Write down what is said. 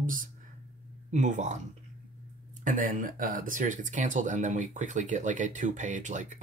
Move on. And then the series gets canceled, and then we quickly get like a 2-page, like,